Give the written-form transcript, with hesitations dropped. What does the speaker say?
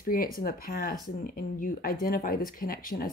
Experience in the past, and you identify this connection as